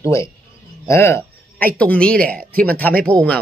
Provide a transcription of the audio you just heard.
ด้วย ไอ้ตรงนี้แหละ ที่มันทำให้พระองค์อ่ะ